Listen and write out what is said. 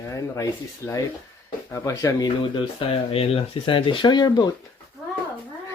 Ayan, rice is life. Tapos siya, may noodles tayo. Ayan lang si Sandy. Show your boat. Wow.